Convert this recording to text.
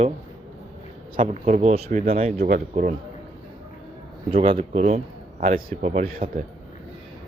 Support করবো, অসুবিধা নাই। যোগাযোগ করুন, যোগাযোগ করুন আরএসসি প্রপার্টির সাথে।